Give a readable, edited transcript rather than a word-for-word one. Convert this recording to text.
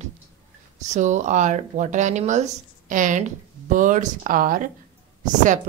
So our water animals and birds are separate.